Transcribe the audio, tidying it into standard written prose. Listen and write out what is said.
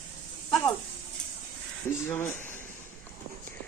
Bangun. Isi sama.